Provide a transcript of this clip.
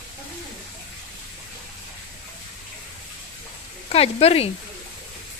Кать, бери.